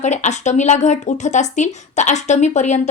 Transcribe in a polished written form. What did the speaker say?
अष्टमीला घट उठत असतील तर अष्टमीपर्यंत.